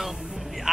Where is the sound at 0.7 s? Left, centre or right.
Centre.